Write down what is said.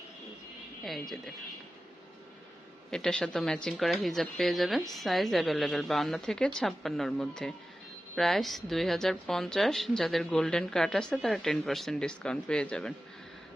এই যে দেখুন, এটার সাথে ম্যাচিং করা হিজাব পেয়ে যাবেন। সাইজ অ্যাভেলেবেল 52 থেকে 56-র মধ্যে। প্রাইস 2050। যাদের গোল্ডেন কার্ড আছে তারা 10% ডিসকাউন্ট পেয়ে যাবেন।